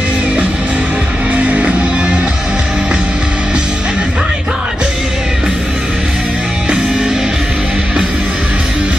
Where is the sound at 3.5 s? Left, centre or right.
Right.